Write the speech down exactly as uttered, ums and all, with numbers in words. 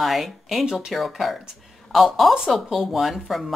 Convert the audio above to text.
Angel Tarot cards. I'll also pull one from